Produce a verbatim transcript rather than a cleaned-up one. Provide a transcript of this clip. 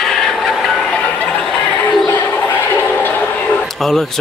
Oh look, it's